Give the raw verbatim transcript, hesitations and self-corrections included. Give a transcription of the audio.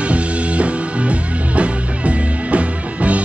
(no speech)